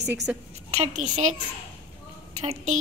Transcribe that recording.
6. 36, 30.